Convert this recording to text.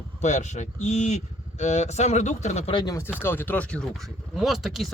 Перше. І сам редуктор на передньому мості скауті трошки грубший. Мост такий.